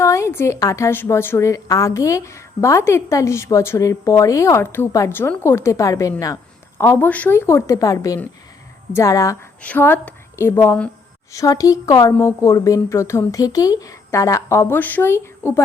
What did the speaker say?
নয় যে 28 বছরের আগে বা 43 বছরের পরে অর্থ উপার্জন করতে পারবেন না, অবশ্যই করতে পারবেন। যারা সৎ এবং সঠিক কর্ম করবেন প্রথম থেকেই, তারা অবশ্যই।